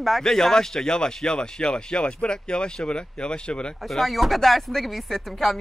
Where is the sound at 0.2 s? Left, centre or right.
Centre.